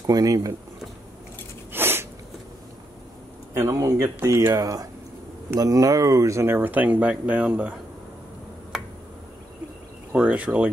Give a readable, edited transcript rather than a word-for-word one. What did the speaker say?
Squinty, but and I'm gonna get the nose and everything back down to where it's really